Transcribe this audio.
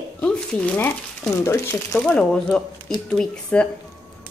Infine un dolcetto goloso, i Twix.